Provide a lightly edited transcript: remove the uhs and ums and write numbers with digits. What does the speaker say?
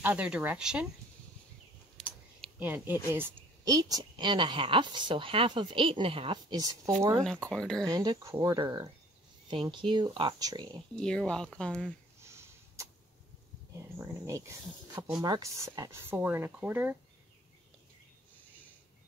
Other direction. And it is 8.5. So half of 8.5 is 4 1/4. And a quarter. Thank you, Autry. You're welcome. And we're going to make a couple marks at 4 1/4.